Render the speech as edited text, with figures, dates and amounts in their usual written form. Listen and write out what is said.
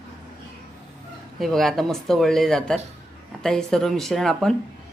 हे बघा, आता मस्त वळले जातात. आता हे सर्व मिश्रण आपण